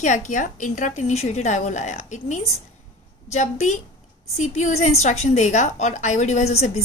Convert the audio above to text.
क्या किया, interrupt initiated IO लाया। It means जब भी CPU उसे इंस्ट्रक्शन देगा और आईओ डिवाइस उसे।